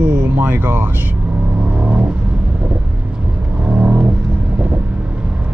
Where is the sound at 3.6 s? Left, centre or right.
Right.